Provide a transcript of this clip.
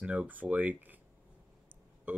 Snowflake.